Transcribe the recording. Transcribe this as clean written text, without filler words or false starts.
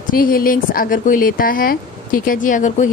3 healings अगर कोई लेता है, ठीक है जी, अगर कोई।